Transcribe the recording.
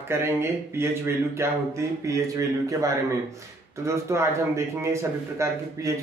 करेंगे pH value क्या होती है, पीएच वैल्यू के बारे में। तो दोस्तों आज हम देखेंगे सभी प्रकार की पीएच।